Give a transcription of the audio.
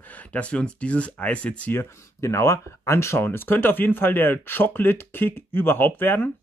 dass wir uns dieses Eis jetzt hier genauer anschauen. Es könnte auf jeden Fall der Chocolate Kick überhaupt werden.